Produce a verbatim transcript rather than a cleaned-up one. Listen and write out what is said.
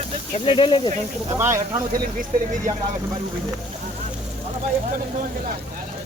કેટલી ઠેલી છે સંસ્કૃત? ભાઈ, અઠાણું થેલી ને વીસ થેલી બીજી આગળ આવે છે, મારી ઊભી છે. હાલો ભાઈ, એકસો ને છ થેલા.